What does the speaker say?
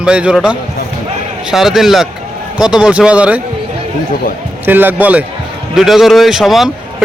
ভাই জোড়াটা 3.5 লাখ। কত বলছে বাজারে? 3 লাখ বলে। দুইটা গরু এই সমান।